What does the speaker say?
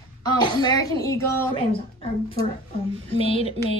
American Eagle. For Amazon or for made.